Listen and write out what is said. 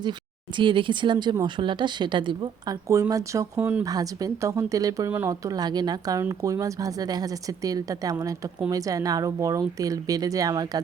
ভিজিয়ে রেখেছিলাম যে মশলাটা সেটা দিব। আর কই মাছ যখন ভাজবেন তখন তেলের পরিমাণ অত লাগে না, কারণ কই মাছ ভাজলে দেখা যাচ্ছে তেলটা তেমন একটা কমে যায় না, আরও বরং তেল বেড়ে যায় আমার কাছে।